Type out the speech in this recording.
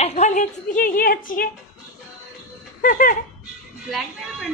Black वाली अच्छी थी, ये अच्छी है। ब्लैक।